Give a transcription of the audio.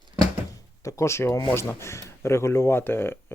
Також його можна регулювати.